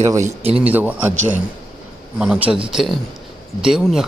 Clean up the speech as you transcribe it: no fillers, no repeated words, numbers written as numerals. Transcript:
28వ అధ్యాయం మనం చదివితే దేవుని యొక్క